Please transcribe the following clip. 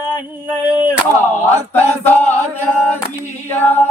പാർത്ഥസാരഥിയ.